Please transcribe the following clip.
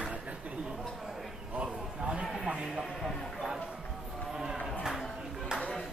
No, I just put my hands up in front of my face.